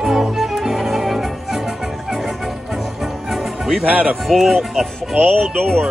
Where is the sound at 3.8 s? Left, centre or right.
Right.